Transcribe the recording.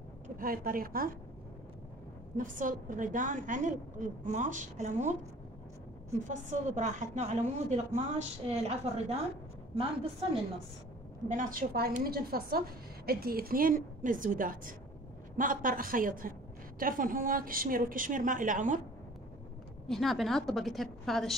بهاي الطريقة نفصل الردان عن القماش على مود نفصل براحتنا، وعلى مود القماش العفو الردان ما نقصه من النص. بنات شوفوا هاي من نجي نفصل عندي اثنين مزودات ما اضطر اخيطهن، تعرفون هو كشمير والكشمير ما له عمر. هنا بنات طبقتها بهذا.